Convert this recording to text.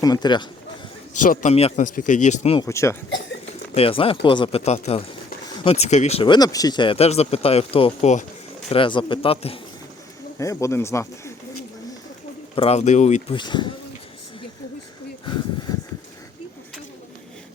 Коментарях, що там, як на Пікаділлі, ну хоча я знаю, кого запитати, але ну, цікавіше. Ви напишіть, а я теж запитаю, хто кого треба запитати. І будемо знати правдиву відповідь.